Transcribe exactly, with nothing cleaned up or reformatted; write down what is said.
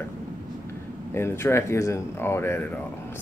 And the track isn't all that at all.